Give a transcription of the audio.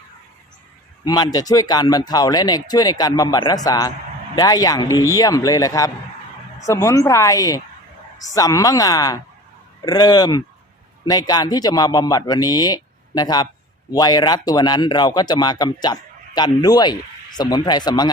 มันจะช่วยการบรรเทาและช่วยในการบำบัดรักษาได้อย่างดีเยี่ยมเลยแหละครับ สมุนไพร สัมมะงา เริ่ม ในการที่จะมาบำบัดวันนี้นะครับ ไวรัสตัวนั้นเราก็จะมากำจัดกันด้วยสมุนไพรสัมมะงา